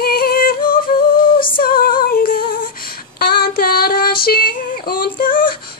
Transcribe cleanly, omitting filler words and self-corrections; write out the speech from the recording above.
ラブソング、新しい歌。